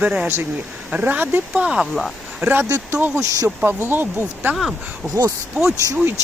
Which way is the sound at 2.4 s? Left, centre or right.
Right.